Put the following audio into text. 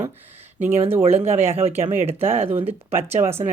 நீங்கள் வந்து ஒழுங்காக வேக வைக்காமல் எடுத்தால் அது வந்து பச்சை வாசனை.